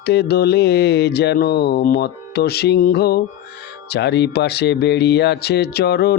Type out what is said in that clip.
দোলে যেন মত্ত সিংহ, চারিপাশে বেড়িয়াছে চরণ।